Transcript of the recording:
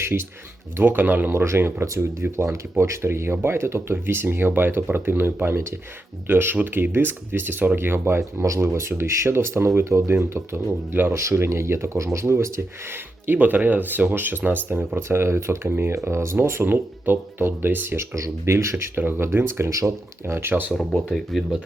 6. В двоканальному режимі працюють дві планки по 4 ГБ, тобто 8 ГБ оперативної пам'яті, швидкий диск 240 ГБ, можливо, сюди ще довстановити один, тобто, ну, для розширення є також можливості. І батарея всього з 16% зносу, ну, тобто десь, я ж кажу, більше 4 годин, скріншот часу роботи від батареї.